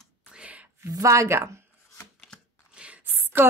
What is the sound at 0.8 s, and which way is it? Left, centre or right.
Speech, right.